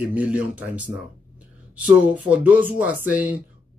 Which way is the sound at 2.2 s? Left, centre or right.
Centre.